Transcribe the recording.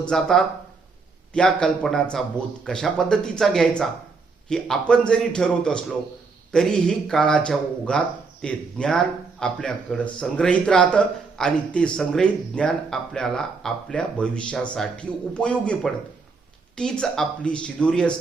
जातात. त्या कल्पनाचा बोध कशा पद्धतीचा घ्यायचा हे आपण जरी ठरवत असलो तरीही काळाच्या ओघात ते ज्ञान आपल्याकडं संग्रहित राहतं आणि ते संग्रहित ज्ञान आपल्याला आपल्या भविष्यासाठी उपयोगी पडतं. तीच आपली शिदोरी असते.